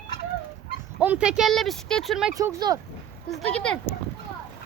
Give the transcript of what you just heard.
Oğlum tek elle bisiklet sürmek çok zor. Hızlı gidin.